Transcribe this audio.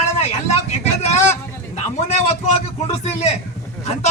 ಎಲ್ಲ ಯಾಕಂದ್ರ ನಮ್ಮನ್ನೇ ಒತ್ಕೋ ಹೋಗಿ ಕುಂಡ್ರಿಸ್ತಿ ಇಲ್ಲಿ ಅಂತ.